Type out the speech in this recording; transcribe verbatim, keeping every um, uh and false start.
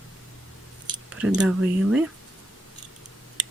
Придавили.